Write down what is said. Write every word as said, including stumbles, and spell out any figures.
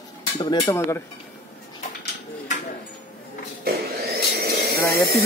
இந்த எத்தனை கடை இதில் எட்டு.